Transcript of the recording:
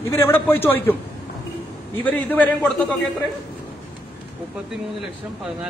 ഇവരെവിടെ പോയി ചോദിക്കും? ഇവർ ഇതുവരെയും കൊടുത്ത തുക എത്ര? 33 ലക്ഷം 14.